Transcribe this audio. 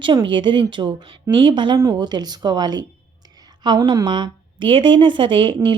ఎదిరించు, నీ బలం నువ్వు తెలుసుకోవాలి. అవునమ్మా, ఏదైనా సరే నీ.